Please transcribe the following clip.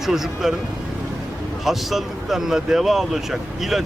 Çocukların hastalıklarına deva olacak ilacı.